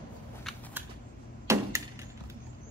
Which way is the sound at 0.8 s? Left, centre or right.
Centre.